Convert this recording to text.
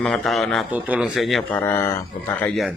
Mga tao na tutulong sa inyo para punta kayo dyan.